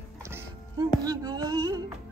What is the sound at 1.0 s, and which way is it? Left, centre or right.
Speech, centre.